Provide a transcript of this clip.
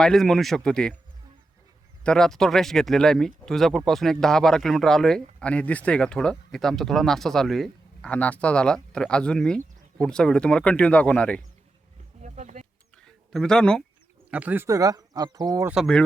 Mileage म्हणू शकतो ते. तर आता थोडा रेस्ट घेतलेला आहे मी. तुळजापूरपासून एक 10-12 किलोमीटर आलो आहे आणि हे दिसतंय का थोडं, इथं आमचा थोडा नाश्ता चालू आहे. हा नाश्ता झाला तर अजून मी पुढचा व्हिडिओ तुम्हाला कंटिन्यू दाखवणार आहे. तर मित्रांनो, आता दिसतोय का, हा थोडासा भेळ.